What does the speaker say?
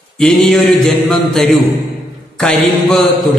ഇനിയൊരു ജന്മം തരൂ, കരിമ്പ്.